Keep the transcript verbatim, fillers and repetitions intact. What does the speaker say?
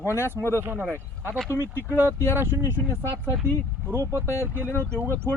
होण्यास मदत होणार आहे. आता तुम्ही तिकडं तेरा शून्य शून्य सात साठी रोप तयार केले नव्हते, उगा थोडे.